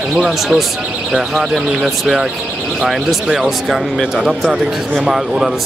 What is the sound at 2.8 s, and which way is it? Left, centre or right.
Speech, centre.